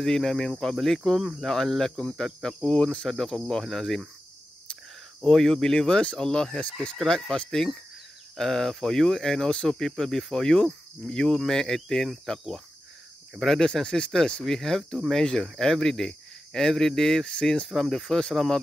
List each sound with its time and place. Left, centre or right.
0.0 s speech: centre
5.2 s speech: centre
17.3 s speech: centre
17.6 s speech: centre